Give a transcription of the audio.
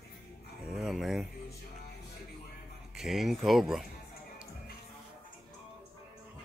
Yeah, man. King Cobra.